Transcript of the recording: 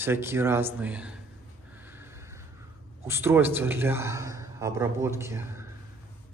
Всякие разные устройства для обработки.